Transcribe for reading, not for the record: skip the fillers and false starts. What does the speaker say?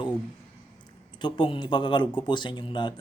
Loob. Ito pong ipagkakaloob ko po sa inyong lahat.